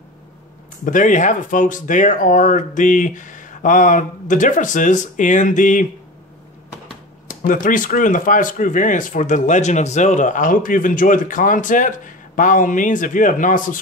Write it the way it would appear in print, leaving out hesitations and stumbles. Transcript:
But there you have it, folks. There are the differences in the 3-screw and the 5-screw variants for The Legend of Zelda. I hope you've enjoyed the content. By all means, if you have not subscribed,